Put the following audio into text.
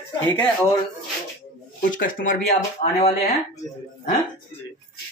ठीक है। और कुछ कस्टमर भी अब आने वाले हैं, हैं?